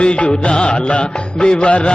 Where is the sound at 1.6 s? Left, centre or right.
Left.